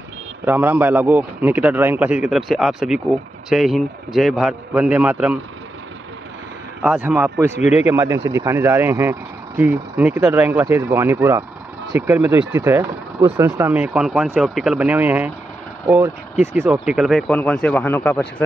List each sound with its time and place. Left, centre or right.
0.5 s a man's voice: centre
6.8 s speech: centre
16.7 s a man's voice: centre